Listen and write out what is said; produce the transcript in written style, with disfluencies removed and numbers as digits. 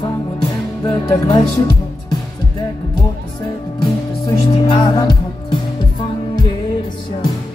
Anfang und Ende der gleiche Punkt. Seit der Geburt dasselbe Blut, das durch die Adern pumpt. Wir fangen jedes Jahr.